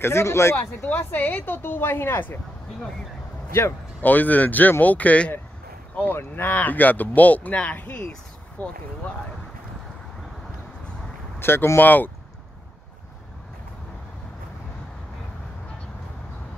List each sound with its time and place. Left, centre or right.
0.0 s speech: left
0.8 s speech: left
4.0 s speech: left
11.3 s speech: left
11.8 s speech: left